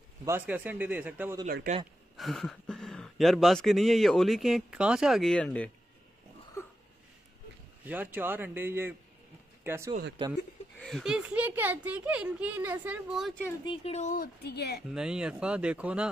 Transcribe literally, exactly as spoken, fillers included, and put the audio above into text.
बस कैसे अंडे दे सकता है, वो तो लड़का है। यार बस के नहीं है ये, ओली के हैं। कहाँ से आ गए ये अंडे? यार चार अंडे ये कैसे हो सकता है? इसलिए कहते हैं कि इनकी नस्ल बहुत जल्दी ग्रो होती है। नहीं अरफा देखो ना।